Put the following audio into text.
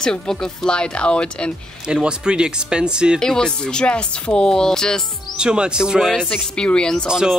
To book a flight out, and it was pretty expensive. It was stressful, just too much the stress. Worst experience, honestly.